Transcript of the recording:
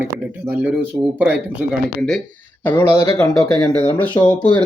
കാണിക്കുന്നുണ്ട്. നല്ലൊരു സൂപ്പർ ഐറ്റംസും കാണിക്കുന്നുണ്ട്. അപ്പോൾ അതൊക്കെ കണ്ടൊക്കെ എങ്ങനെയുണ്ട് നമ്മുടെ ഷോപ്പ്.